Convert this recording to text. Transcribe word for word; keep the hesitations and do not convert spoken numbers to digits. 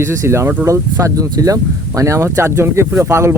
কিছু ছিল। আমরা টোটাল চারজন ছিলাম, মানে আমার চারজনকে পুরো পাগল।